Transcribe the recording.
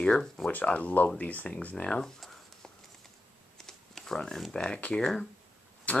Here, which I love these things now. Front and back here.